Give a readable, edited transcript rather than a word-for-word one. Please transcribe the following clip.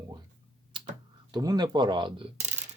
Тому не порадую.